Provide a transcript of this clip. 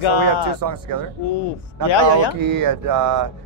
So we have two songs together. Ooh. Yeah. Aoki and